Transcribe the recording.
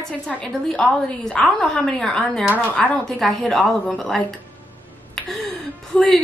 TikTok and delete all of these. I don't know how many are on there. I don't think I hit all of them, but like, please.